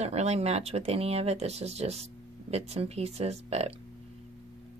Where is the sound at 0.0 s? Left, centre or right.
Right.